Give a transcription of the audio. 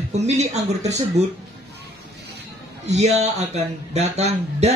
Pemilik anggur tersebut, ia akan datang dan